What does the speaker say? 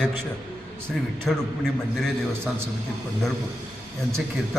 अध्यक्ष, श्री विठ्ठल रुक्मिणी मंदिरे देवस्थान समिती, पंढरपूर यांचे कीर्तन.